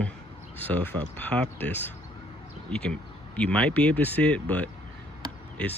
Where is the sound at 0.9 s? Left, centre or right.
Centre.